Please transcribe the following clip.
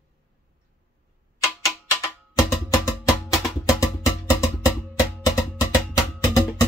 (no speech)